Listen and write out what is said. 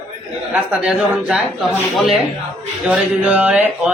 রাস্তা দিয়ে যখন যায় তখন বলে যে ওরে যদি ওরে।